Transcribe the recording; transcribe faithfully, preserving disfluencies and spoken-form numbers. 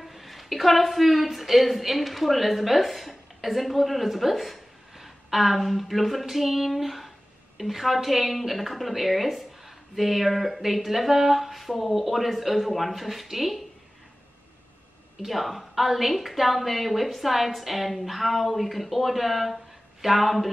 Econofoods is in Port Elizabeth, is in Port Elizabeth, um, Bloemfontein, in Gauteng, in a couple of areas. They're, they deliver for orders over one fifty. Yeah, I'll link down their website and how you can order down below.